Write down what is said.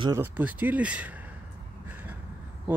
Уже распустились.